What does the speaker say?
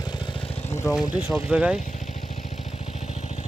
মোটামুটি সব জায়গায়।